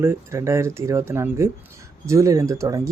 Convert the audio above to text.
2024 ஜூலைலேருந்து தொடங்கி.